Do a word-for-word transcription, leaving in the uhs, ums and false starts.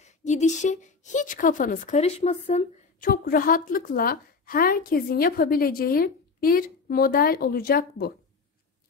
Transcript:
Gidişi hiç kafanız karışmasın. Çok rahatlıkla herkesin yapabileceği bir model olacak bu.